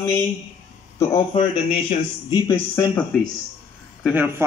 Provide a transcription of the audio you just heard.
Me to offer the nation's deepest sympathies to her.